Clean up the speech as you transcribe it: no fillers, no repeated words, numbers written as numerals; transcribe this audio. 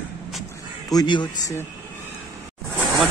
তৈরি হচ্ছে। আমার।